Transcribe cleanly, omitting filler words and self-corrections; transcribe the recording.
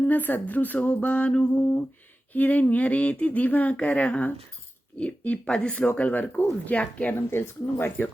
సదృశో భానుః హిరణ్యరేతి దివాకరః. ఈ 10 శ్లోకాల వరకు వ్యాఖ్యానం తెలుసుకున్నాం. వాటి యొక్క